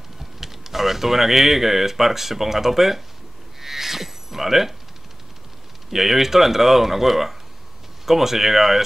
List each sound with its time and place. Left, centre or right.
0.2 s speech: centre
3.6 s a sound: centre
5.9 s speech: centre